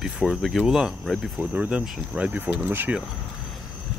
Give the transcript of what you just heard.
Before the Geulah, right before the redemption, right before the Mashiach.